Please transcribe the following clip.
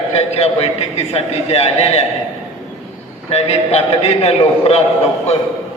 त्याच्या बैठकीसाठी जे आलेले आहेत, त्यांनी तातडीनं लवकरात लवकर.